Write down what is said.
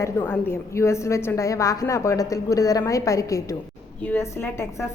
അന്ത്യം. യുഎസിൽ വെച്ചുണ്ടായ വാഹനാപകടത്തിൽ ഗുരുതരമായി പരിക്കേറ്റു. യുഎസിലെ ടെക്സാസ്.